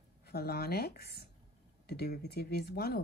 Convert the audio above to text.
For ln x, the derivative is 1